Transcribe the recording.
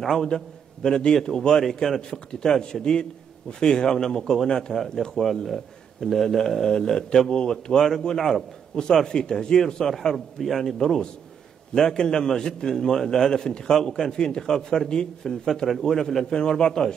عودة. بلدية أوباري كانت في اقتتال شديد وفيها من مكوناتها الإخوة التبو والتوارق والعرب، وصار في تهجير وصار حرب يعني ضروس. لكن لما جت هذا في انتخاب، وكان في انتخاب فردي في الفترة الأولى في 2014.